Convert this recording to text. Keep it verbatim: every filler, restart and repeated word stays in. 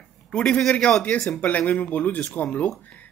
To D figure क्या होती है, सिंपल लैंग्वेज में बोलूँ, जिसको हम लोग